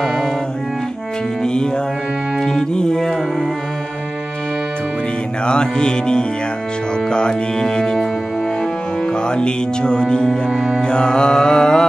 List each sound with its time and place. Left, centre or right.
1.4 s music: centre
2.7 s music: centre
5.4 s music: centre
9.3 s music: centre
10.5 s music: centre
10.8 s music: centre